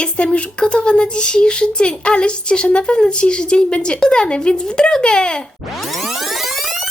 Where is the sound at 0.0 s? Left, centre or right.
Left.